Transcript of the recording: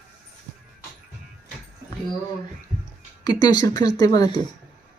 किती उशीर फिरते बघा ते.